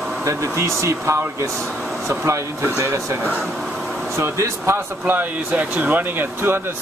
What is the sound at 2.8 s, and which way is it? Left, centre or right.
Speech, right.